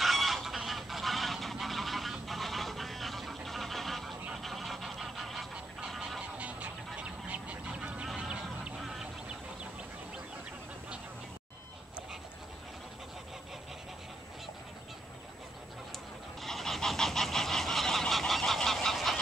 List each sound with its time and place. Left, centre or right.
0.0 s goose: centre
6.3 s goose: centre
8.2 s duck: centre
16.3 s goose: centre